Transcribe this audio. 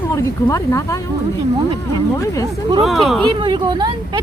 모르게 그 말이 나가요. 언니. 몸에 뱄. 몸에 뱄으니까. 그렇게 이 물건은.